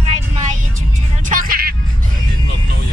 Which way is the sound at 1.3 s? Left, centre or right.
Right.